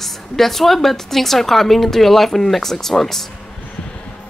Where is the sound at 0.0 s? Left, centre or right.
Centre.